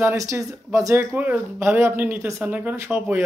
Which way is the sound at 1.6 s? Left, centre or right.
Right.